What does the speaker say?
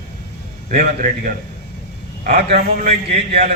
రేవంత్ రెడ్డి గారు. ఆ క్రమంలో ఇంకేం చేయాలి?